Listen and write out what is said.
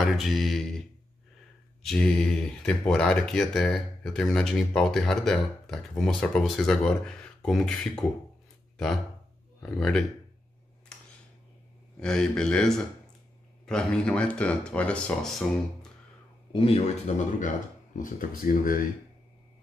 De temporário aqui até eu terminar de limpar o terrário dela, tá? Que eu vou mostrar pra vocês agora como que ficou, tá? Aguarda aí. E aí, beleza? Pra mim não é tanto. Olha só, são 1:08 da madrugada. Não sei se tá conseguindo ver aí.